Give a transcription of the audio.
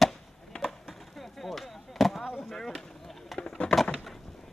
4.